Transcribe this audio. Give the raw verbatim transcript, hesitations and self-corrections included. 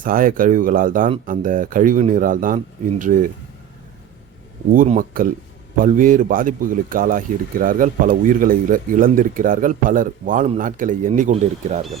சாய கழிவுகளால் தான், அந்த கழிவு நீரால் தான் இன்று ஊர் மக்கள் பல்வேறு பாதிப்புகளுக்கு ஆளாகி இருக்கிறார்கள். பல உயிர்களை இழ இழந்திருக்கிறார்கள். பலர் வாழும் நாட்களை எண்ணிக்கொண்டிருக்கிறார்கள்.